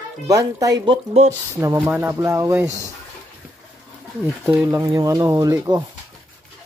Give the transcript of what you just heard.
Bantay bot-bot. Namamana pala ako guys. Ito lang yung ano huli ko.